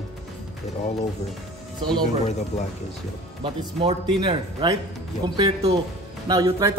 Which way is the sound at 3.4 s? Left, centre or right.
Centre.